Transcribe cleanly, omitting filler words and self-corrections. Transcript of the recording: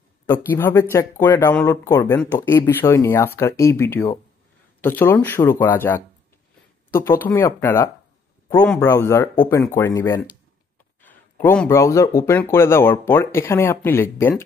তো কিভাবে চেক করে ডাউনলোড করবেন, তো এই বিষয় নিয়ে আজকের এই ভিডিও। তো চলুন শুরু করা যাক। তো প্রথমে আপনারা Chrome browser open করে নেবেন। Chrome browser open করে দেওয়ার পর এখানে আপনি লিখবেন।